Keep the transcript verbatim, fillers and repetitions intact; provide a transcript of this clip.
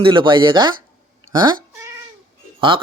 दिलं पाहिजे का? हां हा.